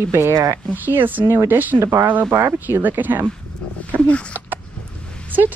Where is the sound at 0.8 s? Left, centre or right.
Right.